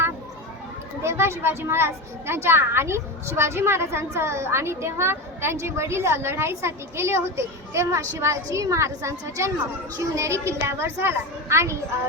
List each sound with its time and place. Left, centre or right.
1.0 s a child's voice: right